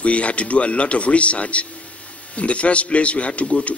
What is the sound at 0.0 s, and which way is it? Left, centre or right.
Speech, left.